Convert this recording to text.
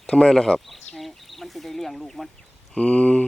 ทำไมล่ะครับ ให้มันสิได้เลี้ยงลูกมัน อืม